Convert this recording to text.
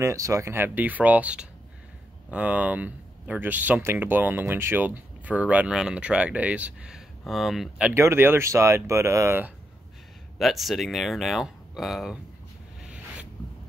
So I can have defrost, or just something to blow on the windshield for riding around in the track days. I'd go to the other side, but that's sitting there now.